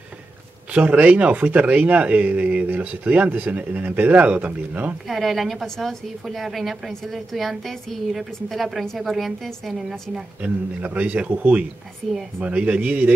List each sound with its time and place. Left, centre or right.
0.7 s speech: right
5.0 s a woman's voice: centre
10.4 s speech: right
12.4 s speech: right